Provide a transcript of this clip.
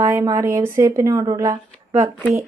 മാർ യൗസേപ്പിനോടുള്ള ഭക്തി.